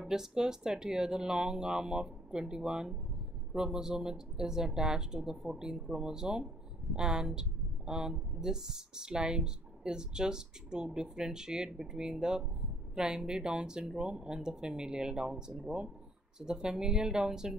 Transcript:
Discussed that here the long arm of 21 chromosome is attached to the 14th chromosome, and this slide is just to differentiate between the primary Down syndrome and the familial Down syndrome. So the familial Down syndrome.